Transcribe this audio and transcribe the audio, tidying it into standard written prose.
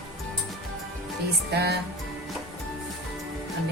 પિસ્તા. અને